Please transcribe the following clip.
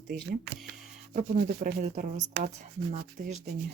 Тижня. Пропоную до перегляду таро розклад на тиждень.